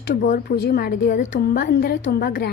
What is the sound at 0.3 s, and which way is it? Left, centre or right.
A woman's voice, left.